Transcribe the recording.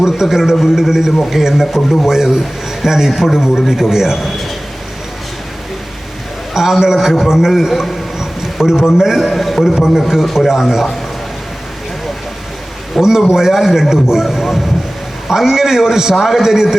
സുഹൃത്തുക്കളുടെ വീടുകളിലുമൊക്കെ എന്നെ കൊണ്ടുപോയത് ഞാൻ ഇപ്പോഴും ഓർമ്മിക്കുകയാണ്. ആങ്ങളക്ക് പെങ്ങൾ, ഒരു പെങ്ങൾ, ഒരു പെങ്ങക്ക് ഒരാങ്ങള. ഒന്ന് പോയാൽ രണ്ടു പോയി. അങ്ങനെ ഒരു സാഹചര്യത്തിൽ.